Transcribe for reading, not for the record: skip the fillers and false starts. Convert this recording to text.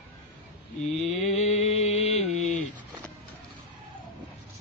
Ih.